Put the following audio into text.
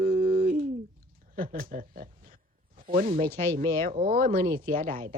ย คนไม่ใช่แมว โอ้ย มื้อนี้เสียดาย